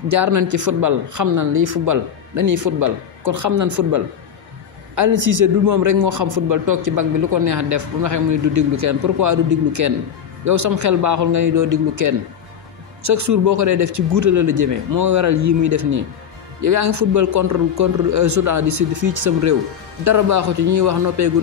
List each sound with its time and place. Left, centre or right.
0.1 s a man's voice: right